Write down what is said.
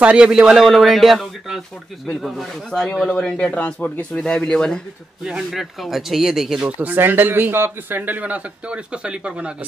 सारी अवेलेबल है all over India. Transport की। बिल्कुल दोस्तों, सारी all over India transport की सुविधा अवेलेबल है। ये 100 का। अच्छा ये देखिए दोस्तों, सैंडल भी आपकी सैंडल भी बना सकते हो और इसको स्लीपर बना के।